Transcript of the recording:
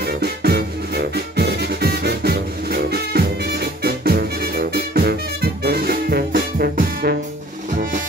(no speech)